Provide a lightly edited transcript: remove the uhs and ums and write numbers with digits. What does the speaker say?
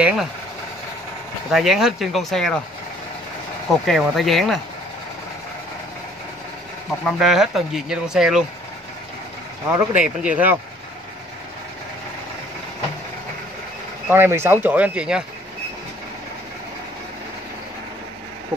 Dán nè, người ta dán hết trên con xe rồi, cột kèo người ta dán nè, bọc 5D hết toàn diện trên con xe luôn. Đó, rất đẹp anh chị thấy không? Con này 16 chỗ anh chị nha.